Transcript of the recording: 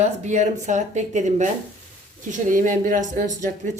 Bir yarım saat bekledim ben. Ki şöyle yemeğin biraz ön sıcaklığı.